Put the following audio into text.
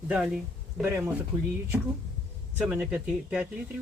Далі беремо таку лієчку, це в мене 5 літрів.